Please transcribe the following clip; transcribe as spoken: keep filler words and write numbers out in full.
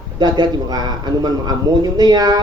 Dati-dati mga anuman mga ammonium na yan.